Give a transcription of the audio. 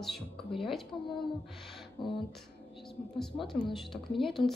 Еще ковырять, по-моему. Вот. Сейчас мы посмотрим. Он еще так меняет. Он